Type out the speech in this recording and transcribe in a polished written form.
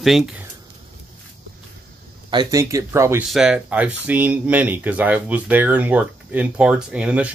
I think it probably sat, I've seen many because I was there and worked in parts and in the